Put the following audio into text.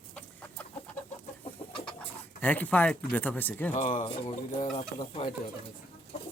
হ্যাঁ, কি পায়ে একটু ব্যথা পাইছে কে? হ্যাঁ, মুরগিটা রাস্তাটা পাইতে।